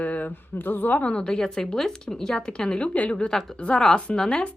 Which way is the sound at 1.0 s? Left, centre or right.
Left.